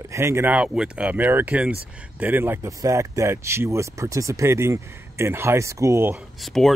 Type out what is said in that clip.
hanging out with Americans. They didn't like the fact that she was participating in high school sports.